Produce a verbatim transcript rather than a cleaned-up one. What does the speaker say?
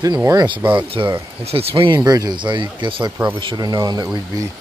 Didn't warn us about, uh, they said swinging bridges. I guess I probably should have known that we'd be.